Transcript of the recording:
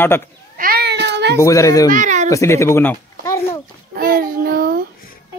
नाव टाक. बघू जरा इथं कसं लिहिते, बघू नाव. अर्णव. अर्णव.